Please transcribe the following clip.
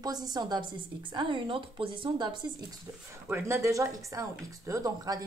Position d'abscisse x1 et une autre position d'abscisse x2. وعندنا déjà x1 و x2, donc غادي.